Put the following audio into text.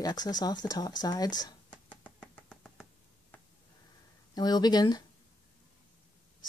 The excess off the top sides. And we will begin.